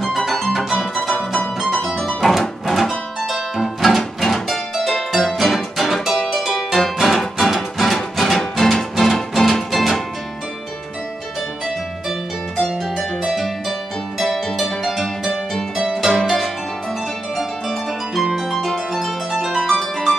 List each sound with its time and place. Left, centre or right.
0.2 s music: centre
2.6 s music: centre
13.3 s harp: centre
14.2 s music: centre
17.4 s harp: centre